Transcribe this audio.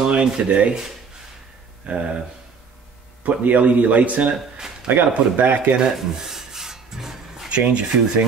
Sign today, putting the LED lights in it. I got to put it back in it and change a few things.